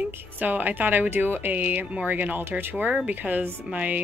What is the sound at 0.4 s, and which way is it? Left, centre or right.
Speech, right.